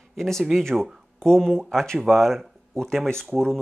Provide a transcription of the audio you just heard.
E nesse vídeo, como ativar o tema escuro no